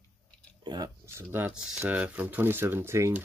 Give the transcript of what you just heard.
Yeah, so that's from 2017.